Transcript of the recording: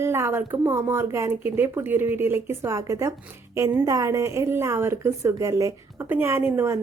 എല്ലാവർക്കും മോമ ഓർഗാനിക്കിന്റെ പുതിയൊരു വീഡിയോയിലേക്ക് സ്വാഗതം. എന്താണ്, എല്ലാവർക്കും സുഖമല്ലേ? അപ്പം ഞാൻ ഇന്ന്